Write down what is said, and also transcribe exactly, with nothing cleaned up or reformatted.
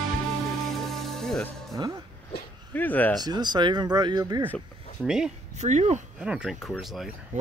Look at this. Huh? Look at that. See this? I even brought you a beer. So, for me? For you. I don't drink Coors Light.